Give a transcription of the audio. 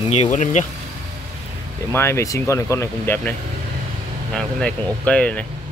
Nhiều anh em nhé. Để mai vệ sinh con này cũng đẹp này. Hàng thế này cũng ok này.